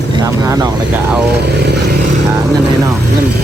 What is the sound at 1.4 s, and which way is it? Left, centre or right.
Speech, right.